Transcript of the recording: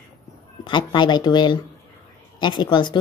5 pi by 12, x equals to.